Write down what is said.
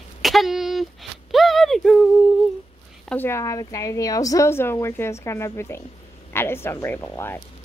Continue. Also, I have anxiety also, so which is kind of a thing. I just don't breathe a lot.